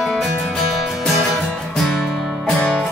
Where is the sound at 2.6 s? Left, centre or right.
Centre.